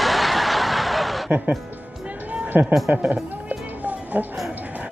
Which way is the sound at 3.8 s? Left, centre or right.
Right.